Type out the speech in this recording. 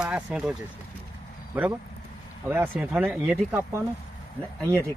આ શેંઠો છે, બરાબર? હવે આ શેંઠાને અહીંયાથી કાપવાનો અને અહીંયાથી.